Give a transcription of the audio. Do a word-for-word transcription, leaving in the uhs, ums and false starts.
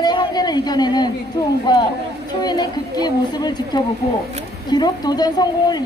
한계를 이겨내는 투혼과 초인의 극기의 모습을 지켜보고 기록 도전 성공을.